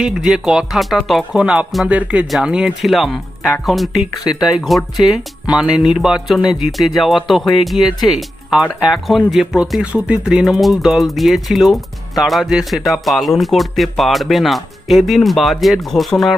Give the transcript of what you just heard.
ঠিক যে কথাটা তখন আপনাদেরকে জানিয়েছিলাম, এখন ঠিক সেটাই ঘটছে। মানে নির্বাচনে জিতে যাওয়া তো হয়ে গিয়েছে, আর এখন যে প্রতিশ্রুতি তৃণমূল দল দিয়েছিল তারা যে সেটা পালন করতে পারবে না। এদিন বাজেট ঘোষণার